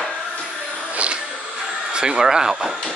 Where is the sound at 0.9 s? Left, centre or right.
Right.